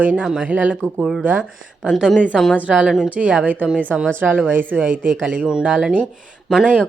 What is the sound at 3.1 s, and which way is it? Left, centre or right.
Speech, right.